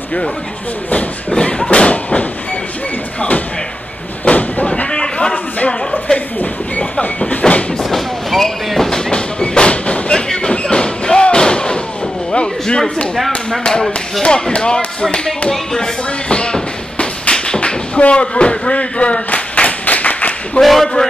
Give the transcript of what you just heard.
Good. I'm gonna get you some more. You need to calm down. You mean I'm gonna pay for it. You think he just sits home all day and just makes up? Oh, that was beautiful. That was fucking awesome. Corporate Reaper. Corporate.